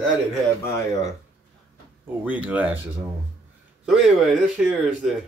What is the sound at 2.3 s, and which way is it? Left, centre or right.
Speech, centre.